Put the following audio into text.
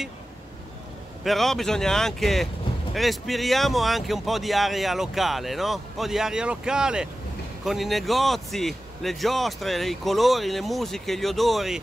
Però bisogna anche, respiriamo anche un po' di aria locale, no? Un po' di aria locale con i negozi, le giostre, i colori, le musiche, gli odori.